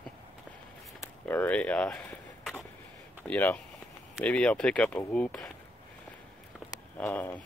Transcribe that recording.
Or a, you know, maybe I'll pick up a Whoop.